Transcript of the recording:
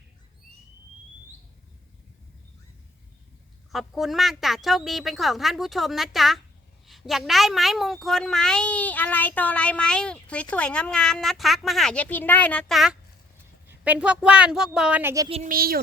ขอบคุณมากจ้ะโชคดีเป็นของท่านผู้ชมนะจ๊ะ อยากได้ไหมมงคลไหมอะไรต่ออะไรไหมสวยๆงามๆนะทักมาหายายพินได้นะจ๊ะ เป็นพวกว่านพวกบอลเนี่ยยายพินมีอยู่